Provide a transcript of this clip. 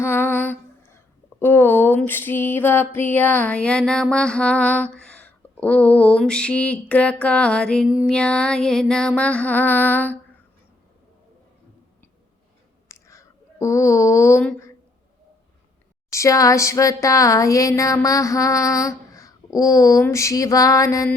ಓಂ ಶಿವಪ್ರಿಯಾಯ ನಮಃ. ಓಂ ಶೀಘ್ರಕಾರಿಣ್ಯಾಯ ನಮಃ. ಓಂ ಶಾಶ್ವತಾಯ ನಮಃ. ಓಂ ಶಿವಾನಂದ.